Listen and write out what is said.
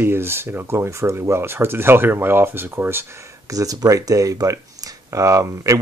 Is, you know, glowing fairly well. It's hard to tell here in my office, of course, because it's a bright day, but it